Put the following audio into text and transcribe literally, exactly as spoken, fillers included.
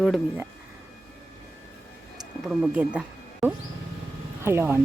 Road మీద. ఇప్పుడు ముగ్గేద్దాం. Hello.